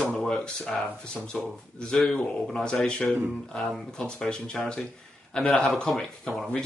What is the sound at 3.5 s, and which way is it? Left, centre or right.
Speech, centre.